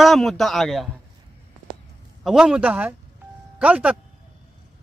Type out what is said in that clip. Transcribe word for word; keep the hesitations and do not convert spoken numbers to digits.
बड़ा मुद्दा आ गया है। वह मुद्दा है, कल तक।